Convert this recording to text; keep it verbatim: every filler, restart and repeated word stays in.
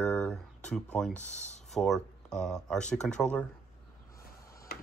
two point four uh, R C controller.